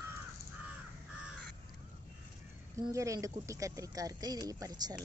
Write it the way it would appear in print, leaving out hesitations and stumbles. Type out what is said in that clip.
இங்கே 2 குட்டி கத்திரிக்காய் இருக்குது, இதையும் பறிச்சிடலாம்.